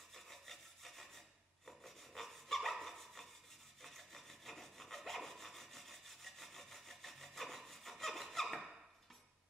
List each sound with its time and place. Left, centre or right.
0.1 s rub: centre
3.8 s wood: centre